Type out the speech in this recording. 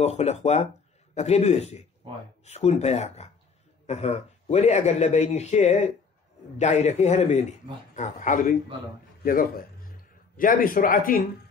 خولەخوا ئەکرێ بوێسێ سکون پیاکە. وەلی ئەگەر لە بینی شێ دایرەکەی هەرە مێنێ حاڵ بین لەگەڵ خۆی. جابی سرعەتین.